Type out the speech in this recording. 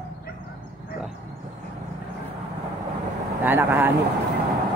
Ba. Na nakahani.